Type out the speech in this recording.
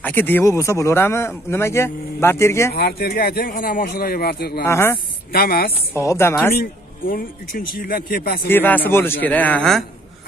Aka, Devo bo'lsa bo'laverami nimaga? Barterga? Barterga aytaymi, qanaqa mashinalarga barter qilamiz? Damas. Xo'p, Damas. 2013-yildan tepasi. Tepasi bo'lishi kerak, aha.